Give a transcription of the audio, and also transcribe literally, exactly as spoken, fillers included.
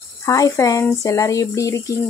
Hi friends, எல்லோரும் எப்படி இருக்கீங்க?